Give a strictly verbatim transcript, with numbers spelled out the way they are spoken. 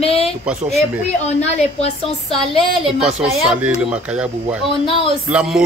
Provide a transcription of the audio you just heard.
Le poisson fumé. Et Puis on a les poissons salés, les Le poisson salé, le makayabu. Makayabu, ouais. On a aussi La.